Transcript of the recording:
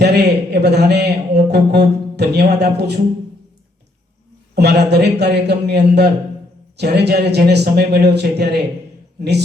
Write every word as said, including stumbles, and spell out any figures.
ત્યારે એ બધાને હું ખૂબ ખૂબ ધન્યવાદ આપું છું. અમારા દરેક કાર્યક્રમની અંદર જ્યારે જ્યારે જેને સમય મળ્યો છે ત્યારે.